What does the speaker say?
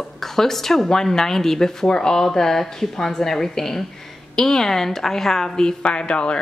Close to $190 before all the coupons and everything. And I have the $5